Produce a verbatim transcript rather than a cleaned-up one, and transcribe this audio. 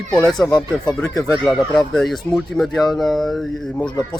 I polecam Wam tę fabrykę Wedla, naprawdę jest multimedialna, y, można.